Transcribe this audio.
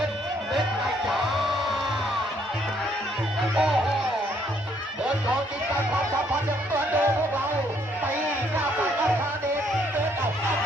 เด็ดไอ้จ้า โอ้โห เดินของกินการความสัมพันธ์ยังเหมือนเดิมพวกเราตีก้าวไกลอัครเดชเดินเอา